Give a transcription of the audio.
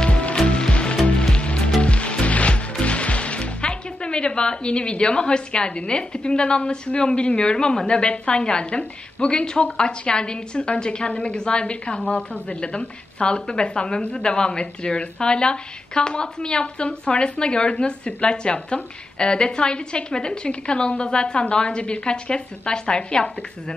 Herkese merhaba, yeni videoma hoş geldiniz. Tipimden anlaşılıyor mu bilmiyorum ama nöbetten geldim. Bugün çok aç geldiğim için önce kendime güzel bir kahvaltı hazırladım. Sağlıklı beslenmemizi devam ettiriyoruz hala. Kahvaltımı yaptım. Sonrasında gördüğünüz sütlaç yaptım. Detaylı çekmedim çünkü kanalımda zaten daha önce birkaç kez sütlaç tarifi yaptık sizinle.